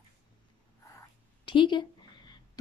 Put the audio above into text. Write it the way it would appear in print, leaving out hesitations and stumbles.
ठीक है।